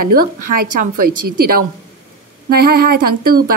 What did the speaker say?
Nước 200,9 tỷ đồng. Ngày 22 tháng 4, bà